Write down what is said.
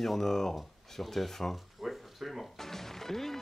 En or sur TF1. Oui, absolument. Une.